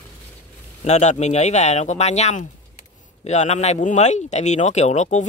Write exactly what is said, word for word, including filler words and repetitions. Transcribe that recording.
Là đợt mình ấy về nó có ba mươi lăm. Bây giờ năm nay bốn mấy, tại vì nó kiểu nó Covid.